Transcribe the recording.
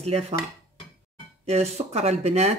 زلافه السكر البنات.